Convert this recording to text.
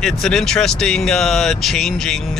It's an interesting changing.